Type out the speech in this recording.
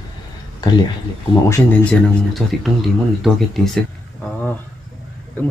Cái liệt cũng mà ô sen đến giờ nó cho thì trong đi muốn tua cái tí xíu. Ờ.